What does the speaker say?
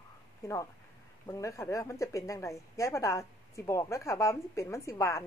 พี่น้อง เบิ่งเด้อค่ะเด้อ มันจะเป็นจั่งใด ยายประดาสิบอกเด้อค่ะ ว่ามันสิหวาน